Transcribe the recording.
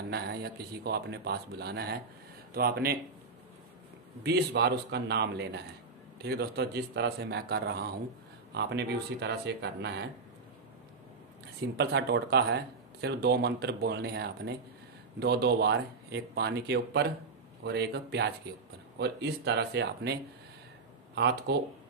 करना है या किसी को अपने पास बुलाना है तो आपने 20 बार उसका नाम लेना है। ठीक है दोस्तों, जिस तरह से मैं कर रहा हूँ आपने भी उसी तरह से करना है। सिंपल सा टोटका है, सिर्फ 2 मंत्र बोलने हैं आपने, दो दो बार, एक पानी के ऊपर और एक प्याज के ऊपर। और इस तरह से आपने हाथ को